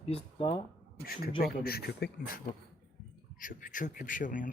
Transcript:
Biz daha üçüncü Şu köpek mi? Şu köpek mi? Şu bak. Çöp gibi bir şey var. Yanlış.